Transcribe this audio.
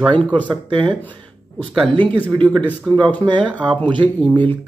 Join कर सकते हैं। उसका लिंक इस वीडियो के डिस्क्रिप्शन बॉक्स में है, आप मुझे ईमेल।